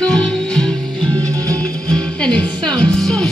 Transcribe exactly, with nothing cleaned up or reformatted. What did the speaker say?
And it sounds so.